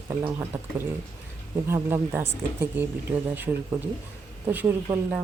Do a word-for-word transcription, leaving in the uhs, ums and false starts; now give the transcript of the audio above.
করলাম হঠাৎ করে ভাবলাম আজকে থেকে ভিডিও দেওয়া শুরু করি, তো শুরু করলাম।